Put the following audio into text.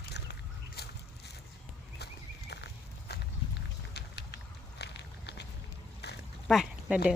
ไปเราเดิน